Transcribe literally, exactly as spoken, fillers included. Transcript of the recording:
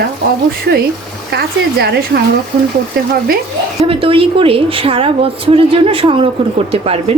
অবশ্যই কাচের জারে সংরক্ষণ করতে হবে। এভাবে তৈরি করে সারা বছরের জন্য সংরক্ষণ করতে পারবেন।